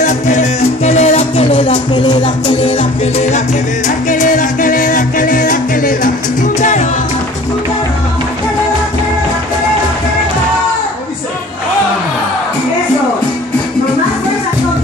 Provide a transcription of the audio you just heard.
Da, que le da, que le da, que le da, que le da, que le da, que le da, que le da, que le da, que le da, que le da, que le da. Tundero, tundero, que le da, que le da, que le da, que le da. Eso, con más fuerza.